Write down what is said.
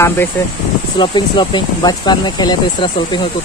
पे से sloping sloping बचपन में खेले तो इस तरह स्लोपिंग हो।